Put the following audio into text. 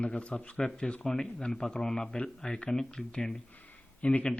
Subscribe చేసుకోండి. దాని పక్కన ఉన్న బెల్ ఐకాన్ని క్లిక్ చేయండి. ఎందుకంటే.